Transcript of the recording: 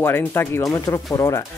40 kilómetros por hora.